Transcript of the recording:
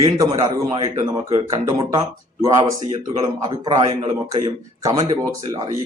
വീണ്ടും ഒരു അറിവുമായിട്ട് നമുക്ക് കണ്ടുമുട്ടാം. ദുആ വസിയ്യത്തുകളും അഭിപ്രായങ്ങളും ഒക്കെയും കമന്റ് ബോക്സിൽ അറിയിക്കുക.